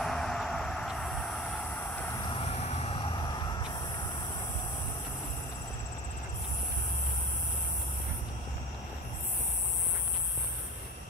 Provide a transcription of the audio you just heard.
(no speech)